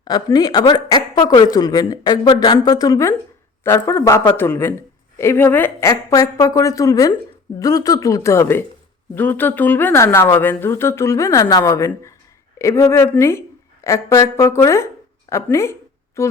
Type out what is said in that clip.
আপনি আবার এক পা করে তুলবেন, একবার ডান পা তুলবেন, তারপর বাঁ পা তুলবেন। এইভাবে এক পা এক পা করে তুলবেন, দ্রুত তুলতে হবে, দ্রুত তুলবেন আর নামাবেন, দ্রুত তুলবেন আর নামাবেন। এভাবে আপনি এক পা এক পা করে আপনি।